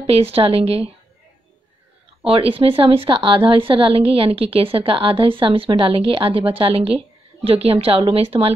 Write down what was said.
Paste डालेंगे और इसमें से हम इसका आधा हिस्सा डालेंगे, यानी कि केसर का आधा हिस्सा हम इसमें डालेंगे, आधे बचा लेंगे जो कि हम चावलों में इस्तेमाल।